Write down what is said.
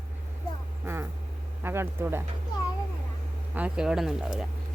ആ, അതൊക്കെ എടുത്തൂടെ? അത് കേടൊന്നും ഉണ്ടാവില്ല.